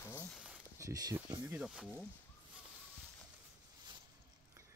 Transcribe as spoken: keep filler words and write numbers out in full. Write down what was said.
Chi. 길게 잡고.